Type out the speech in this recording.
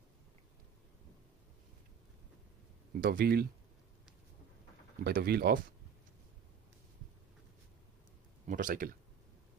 the wheel of motorcycle.